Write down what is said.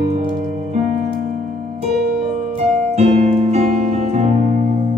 (no speech)